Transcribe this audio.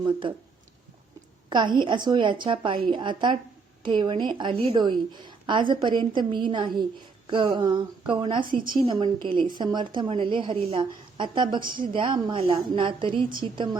मत. काही असो याच्या पायी, आता ठेवणे आली डोई. आजपर्यंत मी नाही कवणासीची नमन केले. समर्थ म्हणले हरीला, आता बक्षीस द्या आम्हाला. नातरी चित.